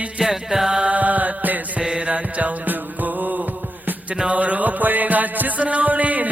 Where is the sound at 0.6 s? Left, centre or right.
Centre.